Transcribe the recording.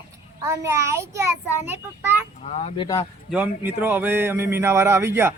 અમે આવી ગયા છે ને પપ્પા? હા બેટા, જો મિત્રો, હવે અમે મીનાવાડા આવી ગયા.